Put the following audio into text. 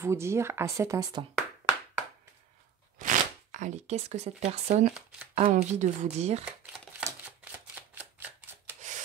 Vous dire à cet instant? Allez, qu'est-ce que cette personne a envie de vous dire?